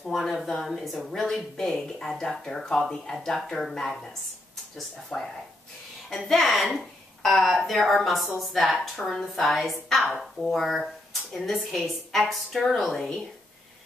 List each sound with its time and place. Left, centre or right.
0.0 s a woman's voice: centre
5.1 s speech: centre
6.0 s a woman's voice: centre